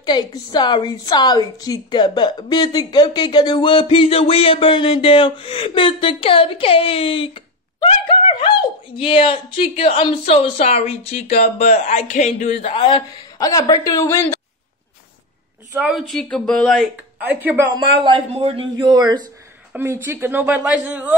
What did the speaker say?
Cupcake, sorry, Chica, but Mr. Cupcake got the one piece of weed burning down. Mr. Cupcake. My God, help! Yeah, Chica, I'm so sorry, Chica, but I can't do this. I got to break through the window. Sorry, Chica, but like, I care about my life more than yours. I mean, Chica, nobody likes it.